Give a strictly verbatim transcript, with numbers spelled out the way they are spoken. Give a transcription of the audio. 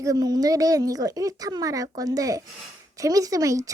지금 오늘은 이거 일 탄만 할 건데 재밌으면 이 탄.